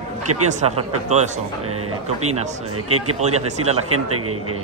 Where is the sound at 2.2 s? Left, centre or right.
Right.